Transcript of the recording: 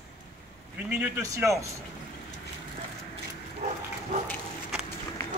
Une minute de silence.